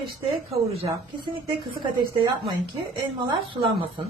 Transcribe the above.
Ateşte kavuracağım. Kesinlikle kısık ateşte yapmayın ki elmalar sulanmasın.